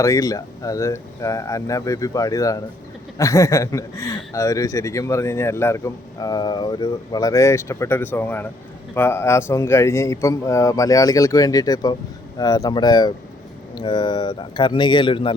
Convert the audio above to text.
അറിയില്ല, അത് അന്ന ബേബി പാടിയതാണ്. അതൊരു ശരിക്കും പറഞ്ഞു കഴിഞ്ഞാൽ എല്ലാവർക്കും ഒരു വളരെ ഇഷ്ടപ്പെട്ട ഒരു സോങ്ങാണ്. അപ്പോൾ ആ സോങ് കഴിഞ്ഞ് ഇപ്പം മലയാളികൾക്ക് വേണ്ടിയിട്ട് ഇപ്പോൾ നമ്മുടെ കർണികയിലൊരു നല്ല.